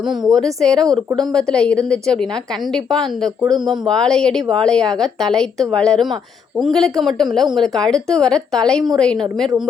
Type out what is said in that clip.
ஒரு சேர ஒரு குடும்பத்தில் இருந்துச்சு அப்படின்னா கண்டிப்பாக அந்த குடும்பம் வாழையடி வாழையாக தலைத்து வளரும். உங்களுக்கு மட்டும் இல்லை, உங்களுக்கு அடுத்து வர தலைமுறையினருமே ரொம்ப.